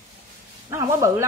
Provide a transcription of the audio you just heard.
Nó không có bự lắm.